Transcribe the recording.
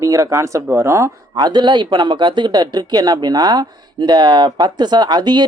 அப்படிங்கிற கான்செப்ட் வரும். அதில் இப்போ நம்ம கற்றுக்கிட்ட ட்ரிக் என்ன அப்படின்னா, இந்த 10 அதிகரி.